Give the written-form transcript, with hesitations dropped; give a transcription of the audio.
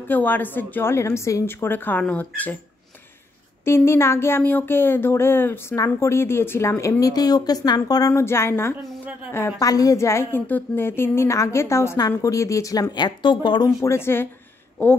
ওকে ওআরএসের জল এরম সিরিঞ্জ করে খাওয়ানো হচ্ছে। 3 দিন আগে আমি ওকে ধরে স্নান করিয়ে দিয়েছিলাম। এমনিতেই ওকে স্নান করানো যায় না, পালিয়ে যায়, কিন্তু 3 দিন আগে তাও স্নান করিয়ে দিয়েছিলাম। এত গরম পড়েছে, ও।